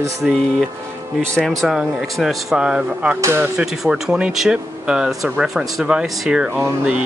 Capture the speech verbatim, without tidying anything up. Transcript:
Is the new Samsung Exynos five Octa fifty-four twenty chip. Uh, it's a reference device here on the